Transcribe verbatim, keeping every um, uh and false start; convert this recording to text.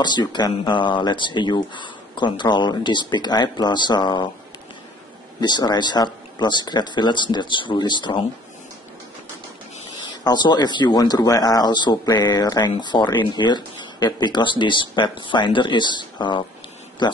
You can, uh, let's say you control this big eye plus uh, this Rise Heart plus Great Village, that's really strong. Also, if you wonder why I also play rank four in here, it because this Pathfinder is uh,